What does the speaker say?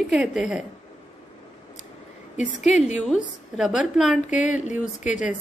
कहते हैं। इसके leaves rubber plant के लीव्स के जैसे।